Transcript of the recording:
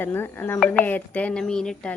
നമ്മൾ നേരത്തെ തന്നെ മീനിട്ടാൽ.